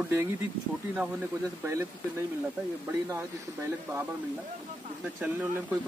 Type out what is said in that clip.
Dinghy थी छोटी ना होने की वजह से बैलेंस उसे नहीं मिल रहा था, ये बड़ी ना हो जिससे बैलेंस बराबर मिल रहा है, इसमें चलने उलने में कोई।